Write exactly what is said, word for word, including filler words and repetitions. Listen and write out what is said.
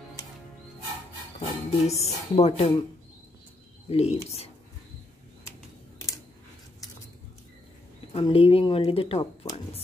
Cut these bottom leaves. I'm leaving only the top ones.